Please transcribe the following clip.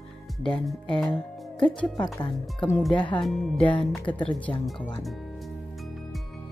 Dan L. Kecepatan, kemudahan, dan keterjangkauan.